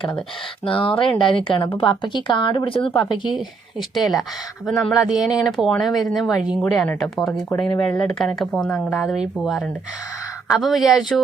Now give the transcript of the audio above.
നിൽക്കണത്, നിറയെ ഉണ്ടായി നിൽക്കുകയാണ്. അപ്പോൾ പപ്പയ്ക്ക് കാട് പിടിച്ചത് പപ്പയ്ക്ക് ഇഷ്ടമല്ല. അപ്പോൾ നമ്മൾ അതിയേനെ ഇങ്ങനെ പോണ വരുന്ന വഴിയും കൂടെയാണ് കേട്ടോ. പുറകിൽ കൂടെ ഇങ്ങനെ വെള്ളം എടുക്കാനൊക്കെ പോകുന്ന അങ്ങോട്ട് അത് വഴി പോകാറുണ്ട്. അപ്പം വിചാരിച്ചു.